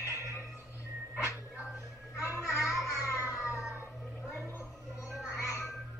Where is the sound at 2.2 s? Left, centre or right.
Left.